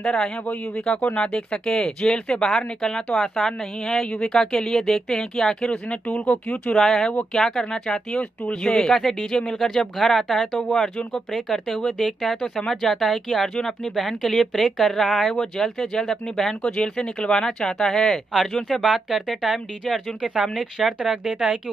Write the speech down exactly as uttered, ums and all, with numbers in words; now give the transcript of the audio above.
अंदर आए हैं वो युविका को ना देख सके। जेल से बाहर निकलना तो आसान नहीं है युविका के लिए। देखते हैं कि आखिर उसने टूल को क्यों चुराया है, वो क्या करना चाहती है उस टूल से। युविका से डीजे मिलकर जब घर आता है तो वो अर्जुन को प्रे करते हुए देखता है तो समझ जाता है कि अर्जुन अपनी बहन के लिए प्रे कर रहा है। वो जल्द से जल्द अपनी बहन को जेल से निकलवाना चाहता है। अर्जुन से बात करते टाइम डीजे अर्जुन के सामने एक शर्त रख देता है कि।